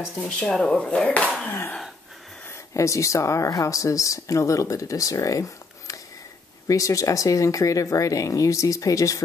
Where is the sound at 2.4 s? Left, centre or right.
Left.